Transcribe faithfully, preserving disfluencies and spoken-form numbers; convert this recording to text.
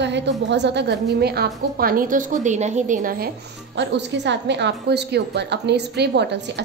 है तो बहुत ज़्यादा गर्मी में आपको पानी तो इसको देना ही देना है और उसके साथ में आपको इसके ऊपर अपने स्प्रे बॉटल से।